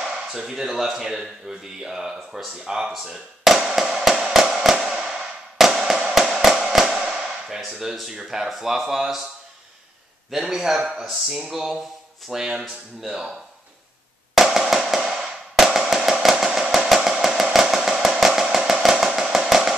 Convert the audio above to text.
So if you did it left-handed, it would be, of course, the opposite. Okay, so those are your pataflaflas. Then we have a single flammed mill.